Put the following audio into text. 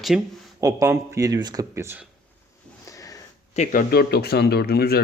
Kim? Opamp 741. Tekrar 4.94'ün üzerine.